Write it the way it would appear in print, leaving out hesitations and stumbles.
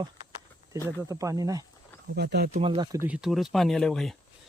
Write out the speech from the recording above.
त्याच्यात आता पाणी नाही. मग आता तुम्हाला दाखवतो, हिथवरच पाणी आलं बघा हे.